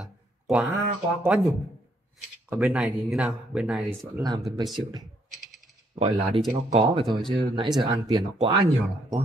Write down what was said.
Quá quá quá nhục. Còn bên này thì như nào? Bên này thì vẫn làm thêm tài xỉu này, gọi là đi cho nó có vậy thôi chứ nãy giờ ăn tiền nó quá nhiều rồi, đúng không?